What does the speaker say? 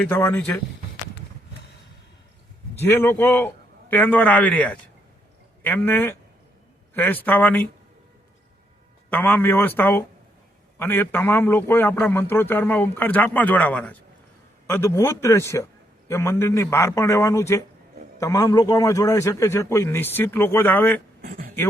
થવાની છે. જે લોકો ટ્રેન દ્વારા આવી રહ્યા છે એમને ફ્રેશ થવાની તમામ વ્યવસ્થાઓ અને એ તમામ લોકોએ આપણા મંત્રોચ્ચારમાં ઓમકાર જાપમાં જોડાવાના છે. અદ્ભુત દ્રશ્ય એ મંદિરની બહાર પણ રહેવાનું છે. તમામ લોકો આમાં જોડાઈ શકે છે, કોઈ નિશ્ચિત લોકો જ આવે.